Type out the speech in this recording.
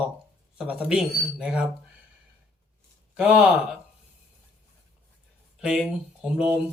สะบัดสะบิ้งนะครับ ก็ เพลงโหมโลม